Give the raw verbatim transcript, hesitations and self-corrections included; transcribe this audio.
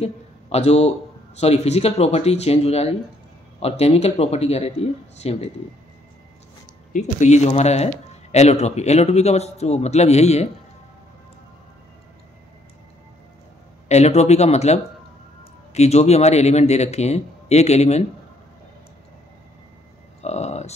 है, और जो sorry physical property change हो जा रही है और केमिकल प्रॉपर्टी क्या रहती है, सेम रहती है। ठीक है, तो ये जो हमारा है एलोट्रॉपी। एलोट्रॉपी का बस तो मतलब यही है, एलोट्रॉपी का मतलब कि जो भी हमारे एलिमेंट दे रखे हैं, एक एलिमेंट।